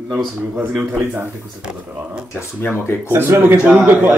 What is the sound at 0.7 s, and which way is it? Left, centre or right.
Speech, centre.